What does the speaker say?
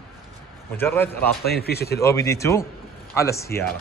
مجرد رابطين فيشه ال OBD 2 على السيارة.